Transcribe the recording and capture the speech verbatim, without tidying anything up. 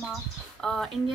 Indian.